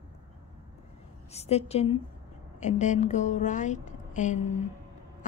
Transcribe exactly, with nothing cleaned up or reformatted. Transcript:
Stitching and then go right and